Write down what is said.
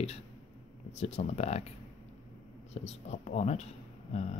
That sits on the back. It says up on it.